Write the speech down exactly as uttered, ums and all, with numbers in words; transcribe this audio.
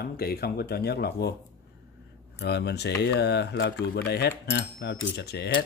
Cấm kỵ không có cho nhớt lọt vô. Rồi mình sẽ lau chùi bên đây hết ha, lau chùi sạch sẽ hết.